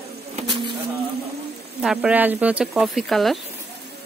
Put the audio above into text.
তারপরে আসবে হচ্ছে কফি কালার।